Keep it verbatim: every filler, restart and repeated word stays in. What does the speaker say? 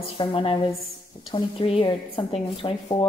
From when I was twenty-three or something, and twenty-four.